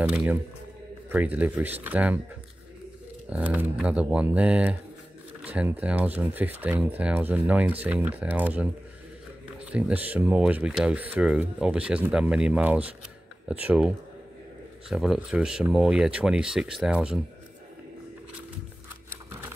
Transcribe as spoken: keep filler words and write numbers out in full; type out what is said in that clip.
Birmingham, pre-delivery stamp. Um, another one there, ten thousand, fifteen thousand, nineteen thousand. I think there's some more as we go through. Obviously hasn't done many miles at all. Let's have a look through some more. Yeah, twenty-six thousand.